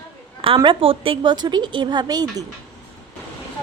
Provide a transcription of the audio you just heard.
আমরা প্রত্যেক বছরই এভাবেই দিই।